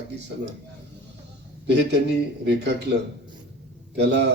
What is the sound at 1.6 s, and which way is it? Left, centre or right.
Speech, right.